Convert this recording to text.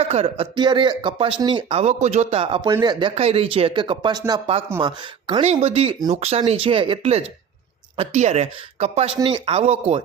ખરેખર અત્યારે કપાસની આવકો જોતા આપણને દેખાઈ રહી છે કે કપાસના પાકમાં ઘણી બધી નુકસાની છે, એટલે જ અત્યારે કપાસની આવકો.